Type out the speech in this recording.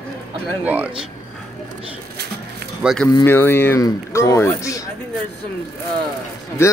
I'm not gonna Watch. Like a million coins. I think there's some.